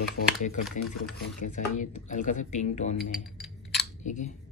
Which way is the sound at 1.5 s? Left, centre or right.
Left.